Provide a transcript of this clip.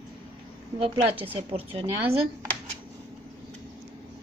Vă place, se porționează.